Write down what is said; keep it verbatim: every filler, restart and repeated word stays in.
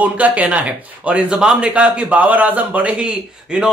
उनका कहना है। और इंजमाम ने कहा कि बाबर आजम बड़े ही you know.